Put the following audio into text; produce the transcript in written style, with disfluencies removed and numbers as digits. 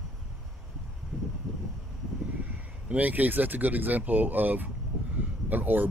In any case, that's a good example of an orb.